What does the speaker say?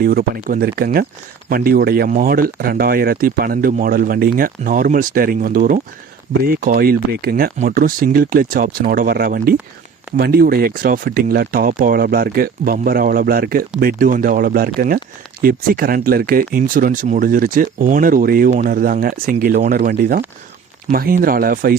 விற்பனைக்கு வந்திருக்குங்க. வண்டியுடைய மாடல் 2012 மாடல் வண்டிங்க. நார்மல் ஸ்டேரிங் வந்து வரும். பிரேக் ஆயில் பிரேக்குங்க மற்றும் சிங்கிள் கிளச் ஆப்ஷனோட வர்ற வண்டி. வண்டியுடைய எக்ஸ்ட்ரா ஃபிட்டிங்கில் டாப் அவைலபிளாக இருக்குது, பம்பர் அவைலபிளாக இருக்குது, பெட்டு வந்து அவைலபிளாக இருக்குங்க. எஃப்சி கரண்ட்டில் இருக்குது, இன்சூரன்ஸ் முடிஞ்சிருச்சு. ஓனர் ஒரே ஓனர் தாங்க, சிங்கிள் ஓனர் வண்டி தான். மஹேந்திராவில் 5.